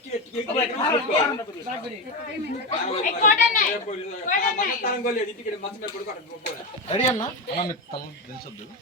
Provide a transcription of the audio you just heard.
Ready అన్న? అన్న, మీరు తల దించొద్దు.